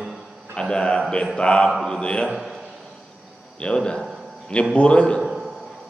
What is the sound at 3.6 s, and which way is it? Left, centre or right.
A man's voice, centre.